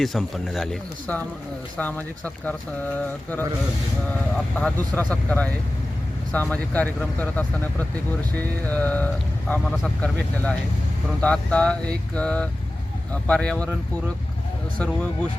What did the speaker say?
संपन्न झाले. सामाजिक सत्कार करत आत्ता हा दुसरा सत्कार आहे. सामाजिक कार्यक्रम करत असताना प्रत्येक वर्षी आम्हाला सत्कार भेटलेला आहे, परंतु आत्ता एक पर्यावरणपूरक सर्व गोष्टी.